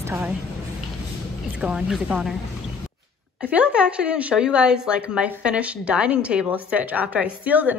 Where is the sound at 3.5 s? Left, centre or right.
Right.